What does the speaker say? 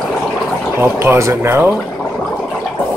I'll pause it now.